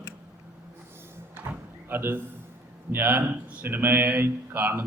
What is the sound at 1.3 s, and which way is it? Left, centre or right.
Drawer open or close, right.